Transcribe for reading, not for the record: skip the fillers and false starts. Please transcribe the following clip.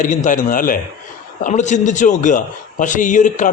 തരുന്നത് അല്ലേ? നമ്മൾ ചിന്തിച്ച് നോക്കുക. പക്ഷേ ഈ ഒരു